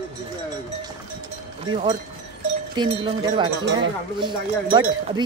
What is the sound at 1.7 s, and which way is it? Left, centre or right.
Speech, centre.